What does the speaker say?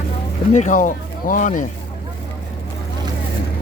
เพิ่นมีข้าวห่อนี่